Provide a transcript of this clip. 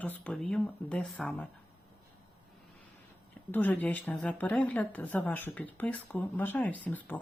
Розповім, де саме. Дуже вдячна за перегляд, за вашу підписку. Бажаю всім спокою.